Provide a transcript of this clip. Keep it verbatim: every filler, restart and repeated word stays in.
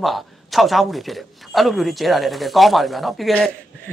မှာခြောက်ချားမှုတွေဖြစ်တယ်။အဲ့လိုမျိုးတွေကျဲတာလည်းတကယ်ကောင်းပါတယ်ဗျာနော်။ပြီးခဲ့တဲ့